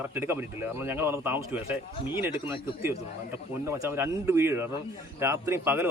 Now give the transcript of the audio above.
Correct എടുക്കാൻ പറ്റിയിട്ടില്ല, കാരണം ഞങ്ങൾ വന്നപ്പോൾ താമസിച്ചു പോയി. പക്ഷേ മീൻ എടുക്കുന്ന കൃത്യം എടുത്തുണ്ട്. എന്റെ പൊന്നു മച്ചാൻ, രണ്ട് വീട്, കാരണം രാത്രിയും പകലും.